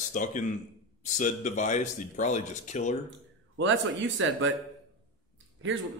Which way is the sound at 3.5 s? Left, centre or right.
Right.